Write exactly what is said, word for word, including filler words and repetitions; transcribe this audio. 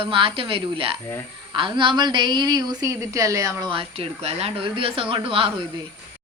മാറ്റം വരൂല. ഏ? അത് നമ്മൾ ഡെയിലി യൂസ് ചെയ്തിട്ടല്ലേ നമ്മൾ മാറ്റിയെടുക്കുക, അല്ലാണ്ട് ഒരു ദിവസം കൊണ്ട് മാറും ഇത്.